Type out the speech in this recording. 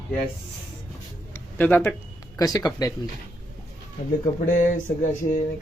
Yes. तर आता कसे कपडे आहेत म्हणजे? आपले कपडे सगळे असे.